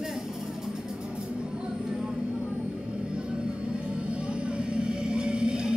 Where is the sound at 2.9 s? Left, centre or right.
Centre.